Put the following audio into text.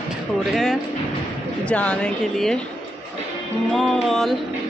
हो रहे हैं जाने के लिए मॉल।